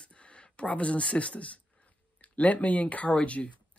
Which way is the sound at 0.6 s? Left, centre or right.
Left.